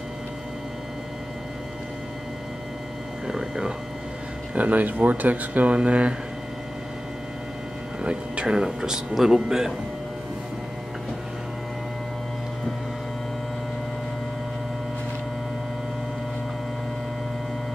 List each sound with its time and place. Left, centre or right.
3.3 s speech: centre
4.6 s speech: right
8.0 s speech: centre